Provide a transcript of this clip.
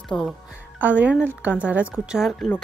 Todo. Adrián alcanzará a escuchar lo que